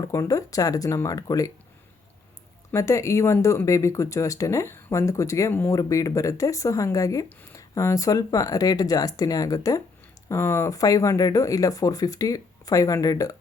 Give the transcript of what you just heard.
ನೋಡಿಕೊಂಡು ಚಾರ್ಜನ್ನ ಮಾಡ್ಕೊಳ್ಳಿ. ಮತ್ತು ಈ ಒಂದು ಬೇಬಿ ಕುಚ್ಚು ಅಷ್ಟೇ, ಒಂದು ಕುಚ್ಚಿಗೆ 3 ಬೀಡ್ ಬರುತ್ತೆ. ಸೊ ಹಾಗಾಗಿ ಸ್ವಲ್ಪ ರೇಟ್ ಜಾಸ್ತಿನೇ ಆಗುತ್ತೆ. 500 ಇಲ್ಲ 450, 500.